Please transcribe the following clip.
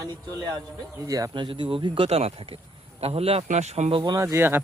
পানি চলে আসবে। এই যে আপনার যদি অভিজ্ঞতা না থাকে তাহলে আপনার সম্ভাবনা যে।